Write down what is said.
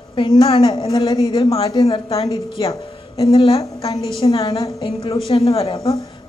പെണ്ണാണ് എന്നുള്ള രീതിയിൽ മാറ്റി നിർത്താണ്ടിരിക്കുക എന്നുള്ള കണ്ടീഷനാണ് ഇൻക്ലൂഷൻ എന്ന് പറയുക. അപ്പോൾ